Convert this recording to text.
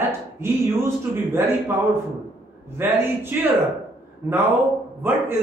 He used to be very powerful, very cheer up. Now what is